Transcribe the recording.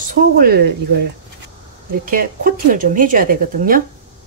속을 이걸 이렇게 코팅을 좀 해줘야 되거든요.